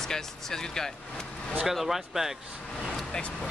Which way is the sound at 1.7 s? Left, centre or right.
Centre.